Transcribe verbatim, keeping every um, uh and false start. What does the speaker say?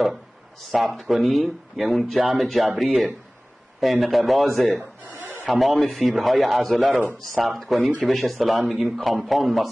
رو ثبت کنیم، یعنی اون جمع جبری انقباض تمام فیبرهای عضله رو ثبت کنیم که بهش اصطلاحاً می‌گیم compound.